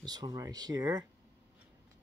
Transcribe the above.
This one right here.